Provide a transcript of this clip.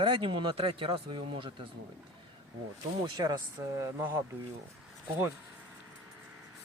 Середньому на третій раз ви його можете зловити. От. Тому ще раз нагадую, кого.